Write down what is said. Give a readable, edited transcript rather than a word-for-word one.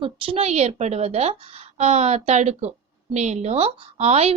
புற்றுநோய் ஏற்படுவதை தடுக்கும். மேலும் ஆய்வு.